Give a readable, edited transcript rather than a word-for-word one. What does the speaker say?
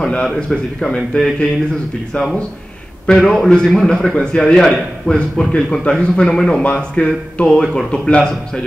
Hablar específicamente de qué índices utilizamos, pero lo hicimos en una frecuencia diaria, pues porque el contagio es un fenómeno más que todo de corto plazo. O sea, yo